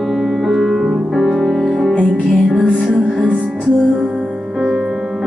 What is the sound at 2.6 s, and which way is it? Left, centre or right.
Music, centre.